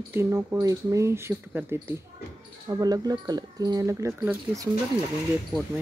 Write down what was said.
तीनों को एक में ही शिफ्ट कर देती। अब अलग अलग कलर के हैं, अलग अलग कलर के सुंदर नहीं लगेंगे एक पॉट में।